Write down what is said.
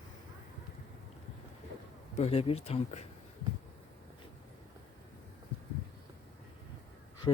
Böyle bir tank.